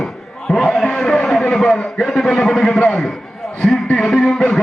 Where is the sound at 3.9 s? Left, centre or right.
Centre.